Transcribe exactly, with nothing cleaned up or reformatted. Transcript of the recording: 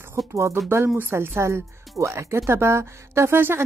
خطوة ضد المسلسل. وكتب: تفاجأنا.